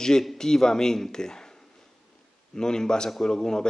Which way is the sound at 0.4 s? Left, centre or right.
Centre.